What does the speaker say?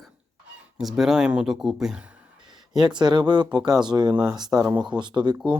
Збираємо докупи. Як це робив, показую на старому хвостовику.